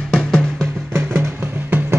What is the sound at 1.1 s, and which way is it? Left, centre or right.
Music, right.